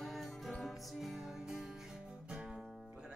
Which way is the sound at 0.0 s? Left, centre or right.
Centre.